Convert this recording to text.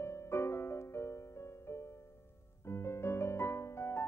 (no speech)